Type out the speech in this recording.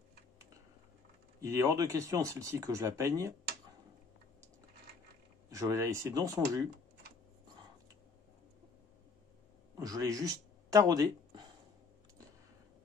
Il est hors de question, celle-ci, que je la peigne. Je vais la laisser dans son jus. Je l'ai juste taraudée.